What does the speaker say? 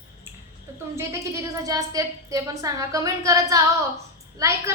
तर तुमच्या इथे किती दिवसाचे असते ते पण सांगा, कमेंट करत जा हो, लाईक.